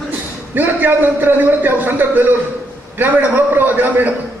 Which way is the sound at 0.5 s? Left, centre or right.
Right.